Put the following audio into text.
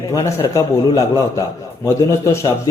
विद्वानासारखा बोलू लागला होता. मधूनच तो शाब्दिक.